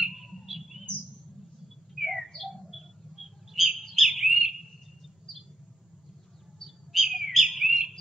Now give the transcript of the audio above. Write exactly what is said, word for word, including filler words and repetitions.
(no speech)